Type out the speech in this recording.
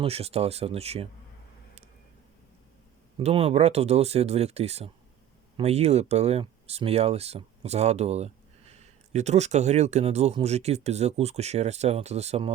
Що сталося вночі. Думаю, брату вдалося відволіктися. Ми їли, пили, сміялися, згадували. Літрушка горілки на двох мужиків під закуску ще й розтягнута до самого.